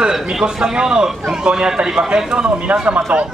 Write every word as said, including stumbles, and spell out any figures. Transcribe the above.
みこし作業の運行にあたり、馬券等の皆様と。